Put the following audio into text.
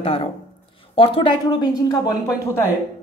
बता रहा हूँ। ऑर्थो डाइक्लोरोबेंजीन का बॉइलिंग पॉइंट होता है।